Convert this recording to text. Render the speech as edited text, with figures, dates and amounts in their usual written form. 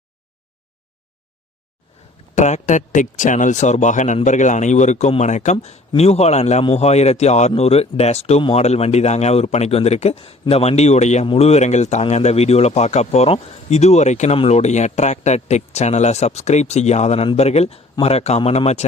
Tractor tech channel சார்பாக நண்பர்கள் அனைவருக்கும் வணக்கம். நியூ ஹாலாண்டில் 3600-2 மாடல் வண்டி தாங்க விற்பனைக்கு வந்திருக்கு. இந்த வண்டியுடைய முழு விவரங்கள் தாங்க அந்த வீடியோவில் பார்க்க போகிறோம். இதுவரைக்கும் நம்மளுடைய டிராக்டர் டெக் சேனலை சப்ஸ்கிரைப் செய்யாத நண்பர்கள் மறக்காமல் நம்ம